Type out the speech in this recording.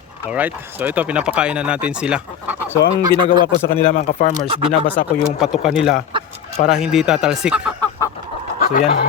Alright, so ito pinapakain na natin sila. So ang ginagawa ko sa kanila mga ka-farmers, binabasa ko yung patuka nila para hindi tatalsik. So yan.